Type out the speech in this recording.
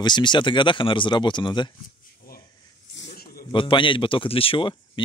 В 80-х годах она разработана, да? Вот понять бы только для чего.